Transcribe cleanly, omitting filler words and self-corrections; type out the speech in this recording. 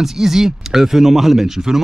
Easy für normale Menschen. Für